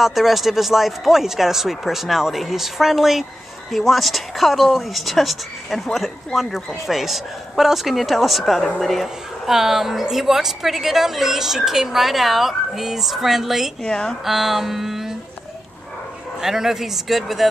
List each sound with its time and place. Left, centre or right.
0.0 s speech: centre
9.0 s a woman's voice: centre
13.8 s speech: centre
14.2 s speech: centre
16.3 s a woman's voice: centre